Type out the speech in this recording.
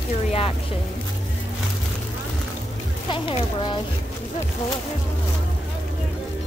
Your reaction. Hairbrush. Is it toilet paper?